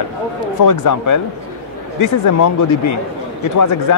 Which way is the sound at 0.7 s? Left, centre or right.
Left.